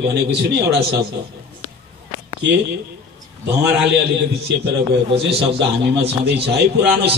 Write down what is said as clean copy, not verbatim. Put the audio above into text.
भनेको छु नि एउटा शब्द के भँवराले अलिकति चेपेर गएको चाहिँ शब्द हामीमा छँदैछ है, पुरानो।